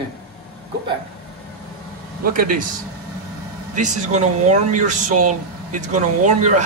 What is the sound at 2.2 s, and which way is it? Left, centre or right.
Speech, right.